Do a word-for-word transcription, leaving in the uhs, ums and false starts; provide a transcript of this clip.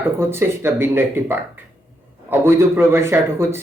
আটক হচ্ছে, সেটা ভিন্ন একটি পার্ট। অবৈধ প্রবাসী আটক হচ্ছে।